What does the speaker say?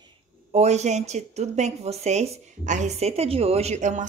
Oi, gente, tudo bem com vocês? A receita de hoje é uma